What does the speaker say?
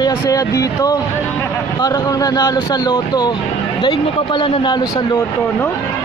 Saya-saya dito. Para kang nanalo sa loto. Daig mo pa pala nanalo sa loto, no?